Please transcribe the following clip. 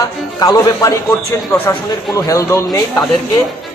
কালো ব্যাপারী করছেন, প্রশাসনের কোনো হেলদোল নেই, তাদেরকে।